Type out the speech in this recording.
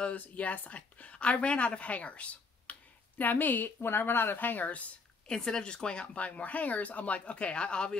Yes, I ran out of hangers. Now me, when I run out of hangers, instead of just going out and buying more hangers, I'm like, okay, I obviously